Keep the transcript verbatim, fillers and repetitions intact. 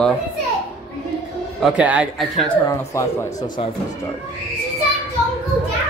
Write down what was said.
What is it? Okay, I, I can't turn on a flashlight, so sorry for the start. She said don't go down.